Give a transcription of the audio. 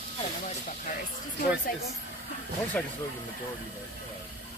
I don't know much about cars, just motorcycles. Motorcycles really the majority, but.